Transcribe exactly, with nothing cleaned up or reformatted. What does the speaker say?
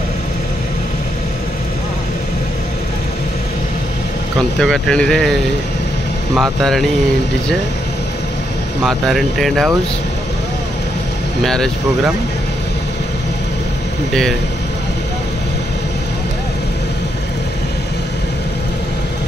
କନ୍ତକାଟଣୀରେ ମା ତାରିଣୀ ଡିଜେ, ମା Tarini tent house, marriage programme day.